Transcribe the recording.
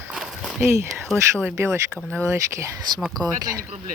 І лишили білочкам невеличкі смаколики.